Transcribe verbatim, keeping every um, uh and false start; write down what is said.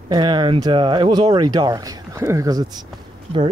And uh, it was already dark because it's very.